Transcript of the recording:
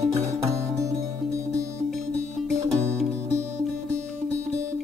(no speech)